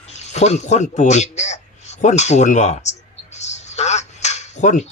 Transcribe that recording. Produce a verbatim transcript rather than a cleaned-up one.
คนคนปูน ดินเนี่ย คนปูนบ่ ฮะ คน